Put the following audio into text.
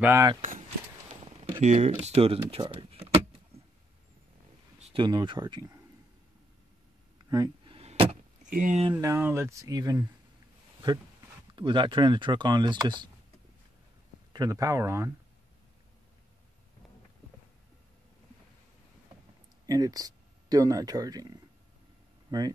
Back here, it still doesn't charge. Still no charging. Right? And now let's even put, without turning the truck on, let's just turn the power on. And it's still not charging. Right?